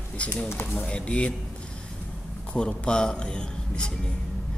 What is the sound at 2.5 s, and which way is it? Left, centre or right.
Speech, centre.